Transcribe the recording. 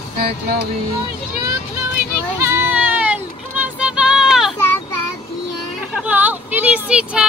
Hey, Chloe. Bonjour, Chloé Nicole. Comment ça va? Ça va bien. Well, félicitations.